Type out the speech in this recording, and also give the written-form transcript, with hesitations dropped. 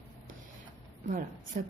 Voilà, ça.